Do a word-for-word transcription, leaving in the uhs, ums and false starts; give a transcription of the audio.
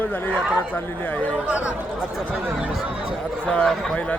झाली यात्रा चाललेली आहे. आजचा पहिला दिवस. आजचा पहिला.